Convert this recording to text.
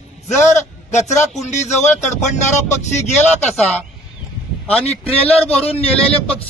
जर कचरा कुंडीजवळ तडफडणारा पक्षी गेला कसा आणि ट्रेलर भरून नेलेले पक्षी.